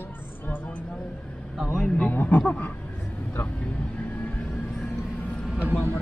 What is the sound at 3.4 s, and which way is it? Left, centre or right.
Vehicle, left.